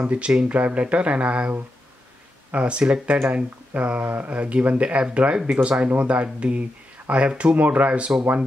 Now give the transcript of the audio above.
On the change drive letter, and I have selected and given the F drive, because I know that I have two more drives, so one.